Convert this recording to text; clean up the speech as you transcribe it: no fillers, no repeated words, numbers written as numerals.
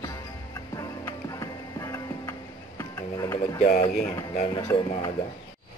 Maganda mag-jogging eh, lalo na sa umaga.